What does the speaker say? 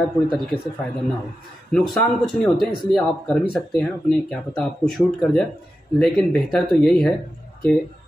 पूरी तरीके से फ़ायदा ना हो। नुकसान कुछ नहीं होते, इसलिए आप कर भी सकते हैं अपने, क्या पता आपको शूट कर जाए, लेकिन बेहतर तो यही है कि।